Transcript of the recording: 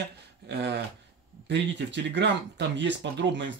Перейдите в Телеграм, там есть подробная